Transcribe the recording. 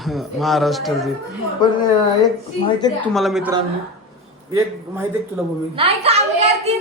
महाराष्ट्राचे. पण एक माहिती आहे का तुम्हाला मित्रांनो, एक माहिती आहे का तुला भूमी? नाही, काम करती.